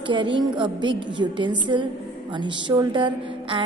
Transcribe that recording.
Carrying a big utensil on his shoulder.